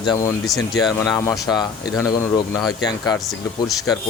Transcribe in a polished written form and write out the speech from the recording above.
যেমন ডিসেন্টিয়ার মানে আমাশা, এই ধরনের কোনো রোগ না হয়, ক্যাঙ্কার্স, এগুলো পরিষ্কার।